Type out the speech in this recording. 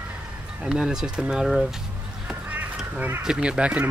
And then it's just a matter of tipping it back into